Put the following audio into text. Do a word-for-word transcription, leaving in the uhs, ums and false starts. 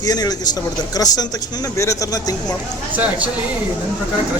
ಏನು ಹೇಳಕ್ಕೆ ಇಷ್ಟಪಡ್ತಾರೆ? ಕ್ರಶ್ ಅಂದ ತಕ್ಷಣ ಬೇರೆ ಥರನೇ ಥಿಂಕ್ ಮಾಡಿ. ಸರ್, ಆ್ಯಕ್ಚುಲಿ ನನ್ನ ಪ್ರಕಾರ.